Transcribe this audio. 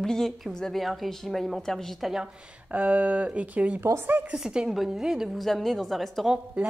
Oublié que vous avez un régime alimentaire végétalien et qu'il pensait que c'était une bonne idée de vous amener dans un restaurant la